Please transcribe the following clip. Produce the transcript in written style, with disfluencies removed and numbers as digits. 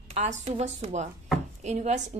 आज सुबह सुबह यूनिवर्स।